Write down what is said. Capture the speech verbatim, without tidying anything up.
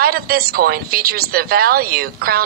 Of this coin features the value crown.